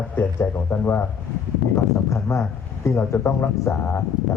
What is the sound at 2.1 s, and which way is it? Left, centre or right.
Speech, left.